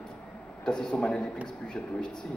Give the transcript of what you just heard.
Dass ich so meine Lieblingsbücher durchziehe.